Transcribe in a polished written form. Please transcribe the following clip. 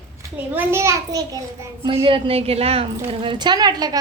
नाही, मंदिरात नाही केलं डान्स. मंदिरात नाही केला. बरं बरं, छान वाटलं का?